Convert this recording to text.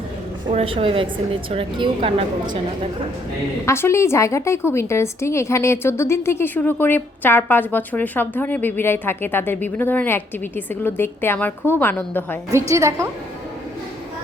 ওরা সবাই ভ্যাকসিন দিচ্ছে, ওরা কেউ কান্না করছে না, দেখো। আসলে এই জায়গাটাই খুব ইন্টারেস্টিং। এখানে 14 দিন থেকে শুরু করে 4-5 বছরের সব ধরনের বেবিরাই থাকে, তাদের বিভিন্ন ধরনের অ্যাক্টিভিটিস, এগুলো দেখতে আমার খুব আনন্দ হয়। ভিক্টরি দেখো।